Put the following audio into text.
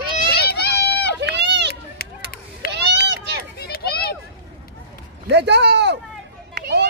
ले जाओ।